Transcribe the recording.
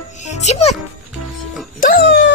Siput. Tuh.